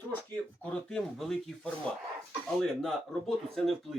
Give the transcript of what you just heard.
Трошки вкоротим великий формат, але на роботу це не вплине.